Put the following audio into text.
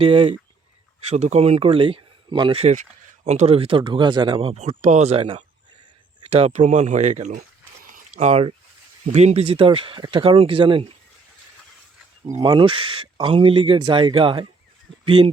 মিডিয়ায় শুধু কমেন্ট করলেই মানুষের অন্তরের ভিতর ঢোকা যায় না বা ভোট পাওয়া যায় না, এটা প্রমাণ হয়ে গেল। আর বিএনপি জিতার একটা কারণ কি জানেন? মানুষ আওয়ামী লীগের জায়গায় বিএনপি।